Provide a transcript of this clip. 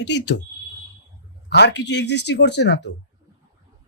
এটাই তো, আর কিছু এক্সিস্টই করছে না তো।